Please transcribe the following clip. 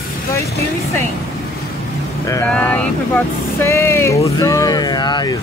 2.100. É, Daí por volta de 6, 12 reais.